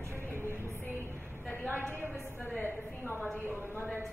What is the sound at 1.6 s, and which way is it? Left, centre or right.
Speech, left.